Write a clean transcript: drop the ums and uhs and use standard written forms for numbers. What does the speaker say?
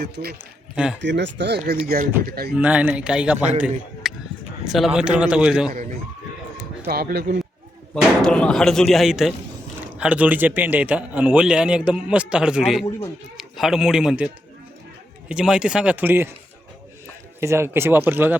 देतो. ते नसतं कधी गॅरंटी काही. नाही नाही, काही का पाहते. खरं नाही. चला मित्रांनो, आता वर जाऊ. खरं नाही तो आपल्याकडून. बघा मित्रांनो, हाडजोडी आहे इथं. हाडजोडीच्या पेंड्या इथं आणि ओल्या आणि एकदम मस्त हाडजोडी आहे. मुली म्हणतो. हाडमोडी म्हणतात. ह्याची माहिती सांगा थोडी, ह्याच्या कशी वापरते बघा.